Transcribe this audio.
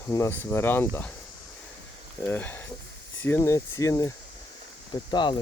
У нас веранда. Ціни питали.